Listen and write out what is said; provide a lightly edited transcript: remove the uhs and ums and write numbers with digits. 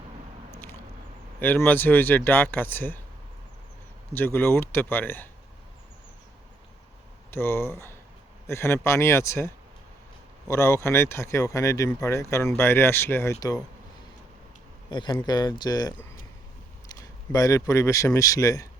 এর মাঝে ওই যে ডাক আছে যেগুলো উঠতে পারে। তো এখানে পানি আছে, ওরা ওখানেই থাকে, ওখানেই ডিম পাড়ে, কারণ বাইরে আসলে হয়তো এখানকার যে বাইরের পরিবেশে মিশলে।